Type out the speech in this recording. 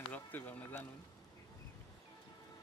রক্ত আপনি জানুন।